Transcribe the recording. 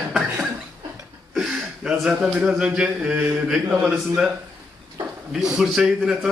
Ya zaten biraz önce reklam arasında bir fırça yedin.